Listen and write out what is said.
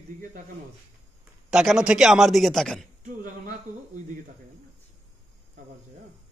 তাকানো থেকে আমার দিকে তাকান। একটু যখন মা করবো ওই দিকে তাকান, আবার যায়।